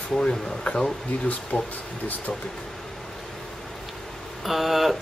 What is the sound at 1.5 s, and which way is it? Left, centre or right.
Speech, left.